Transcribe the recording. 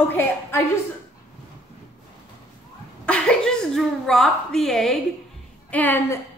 Okay, I just dropped the egg and